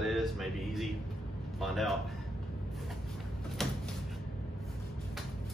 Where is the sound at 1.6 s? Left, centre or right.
Centre.